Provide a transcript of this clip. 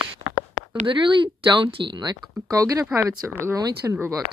Literally don't team. Like, go get a private server. They're only 10 Robux.